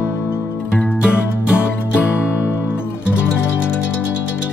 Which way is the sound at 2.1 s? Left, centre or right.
Left.